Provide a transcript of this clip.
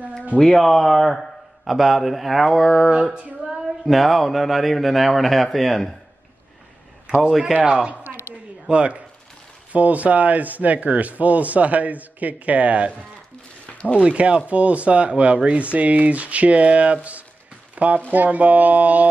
We are about an hour. Like 2 hours? No, no, not even an hour and a half in. Holy cow. Like 5:30 though. Look, full size Snickers, full size Kit Kat. Holy cow, full size, well, Reese's, chips, popcorn ball.